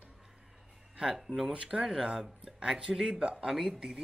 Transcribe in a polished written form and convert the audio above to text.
হ্যাঁ, নমস্কার। অ্যাকচুয়ালি আমি দিদি।